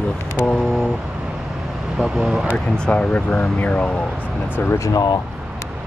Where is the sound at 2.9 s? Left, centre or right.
Left.